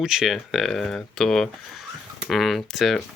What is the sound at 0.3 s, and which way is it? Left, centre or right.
Speech, centre.